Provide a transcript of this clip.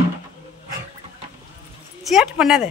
சேட்டை பண்ணாத.